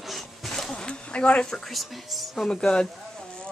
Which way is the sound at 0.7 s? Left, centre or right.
Centre.